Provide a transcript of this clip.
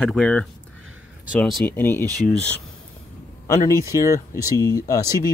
Headwear, so I don't see any issues. Underneath here, you see CV